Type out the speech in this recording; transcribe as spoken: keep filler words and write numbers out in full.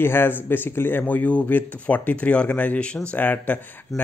Has basically M O U with forty-three organizations at